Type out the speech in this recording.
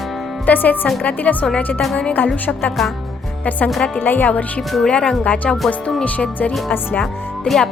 तसेच संक्रांतीला सोन्याचे दागिने घालू शकता का? तर संक्रांतीला यावर्षी पिवळ्या रंगाच्या वस्तू निषेध जरी असल्या तरी.